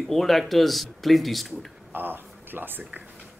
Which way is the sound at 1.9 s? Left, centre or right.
Right.